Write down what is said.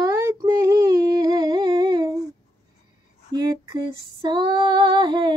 नहीं है, ये किस्सा है।